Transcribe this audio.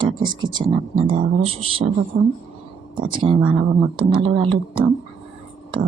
টাকিস kitchen আপনাদের আবারও সুস্বাগতম। তো আজকে আমি বানাবো নতুন আলুর আলুর দম। তো